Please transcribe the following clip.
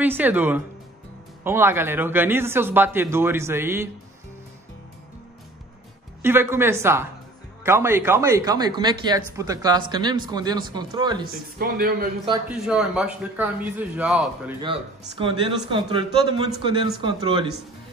Vencedor. Vamos lá, galera. Organiza seus batedores aí. E vai começar. Calma aí, calma aí, calma aí. Como é que é a disputa clássica mesmo? Escondendo os controles? Tem que esconder, o meu já tá aqui já, ó, embaixo da camisa já, ó, tá ligado? Escondendo os controles. Todo mundo escondendo os controles.